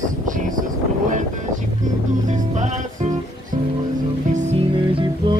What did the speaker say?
Seus poetas de curtos espaços, suas oficinas de.